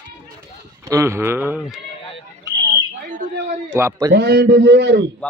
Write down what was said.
वापस. पॉइंट देवारी.